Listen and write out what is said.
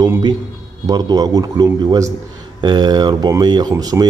كولومبي برضو عجول كولومبي وزن 400 500.